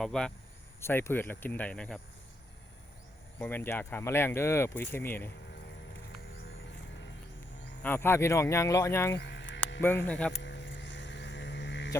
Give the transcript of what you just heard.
อบว่าใส่พืชแล้วกินได้นะครับ บ่แม่นยาฆ่าแมลงเด้อปุ๋ยเคมีนี่ พาพี่น้องย่างเลาะย่าง เบิ่งนะครับ จะ